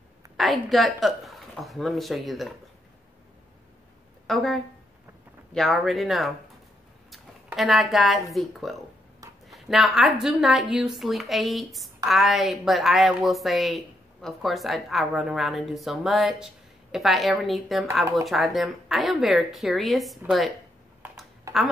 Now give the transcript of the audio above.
I got, oh, let me show you the, okay. Y'all already know. And I got ZzzQuil. Now, I do not use sleep aids. But I will say, of course, I run around and do so much. If I ever need them, I will try them. I am very curious, but I'm